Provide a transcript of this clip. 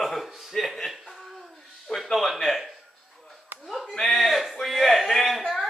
Oh, shit. Where Thornton at? Look at this, Man, where you at, man?